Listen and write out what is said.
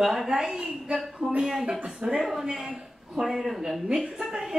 笑いがこみ上げて、それをね、こらえるのがめっちゃ大変。